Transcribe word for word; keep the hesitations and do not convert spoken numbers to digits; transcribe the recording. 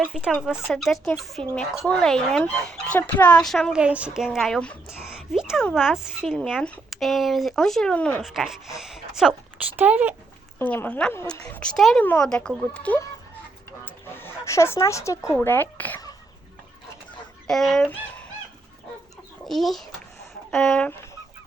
Witam Was serdecznie w filmie kolejnym. Przepraszam, gęsi gęgaju. Witam Was w filmie yy, o zielononóżkach. Są cztery, nie można, cztery młode kogutki, szesnaście kurek yy, i yy,